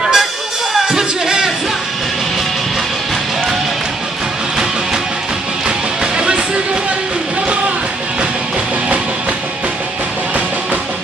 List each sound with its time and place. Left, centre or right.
0.0 s music: centre
6.1 s music: right